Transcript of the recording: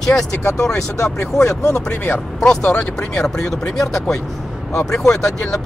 Части, которые сюда приходят, ну, например, просто ради примера приведу пример такой. Приходит отдельно.